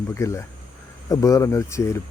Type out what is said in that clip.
നമുക്കില്ലേ, അത് വേറെ തന്നെ ഒരു ചേരും.